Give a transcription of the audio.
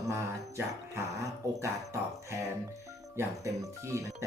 มาจะหาโอกาสตอบแทนอย่างเต็มที่นะ